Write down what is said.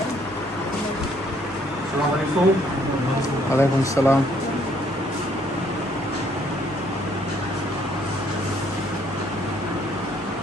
السلام عليكم. وعليكم السلام.